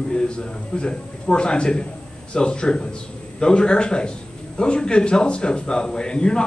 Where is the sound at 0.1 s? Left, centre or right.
Left.